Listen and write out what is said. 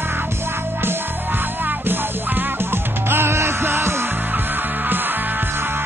Og hvad så?